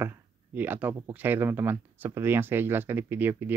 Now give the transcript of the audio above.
atau pupuk cair teman-teman, seperti yang saya jelaskan di video-video.